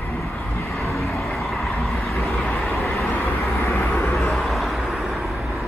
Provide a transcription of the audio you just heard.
(no speech)